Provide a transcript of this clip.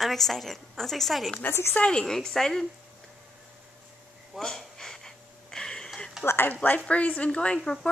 I'm excited. That's exciting. That's exciting. Are you excited? What? Lifebrary's been going for 4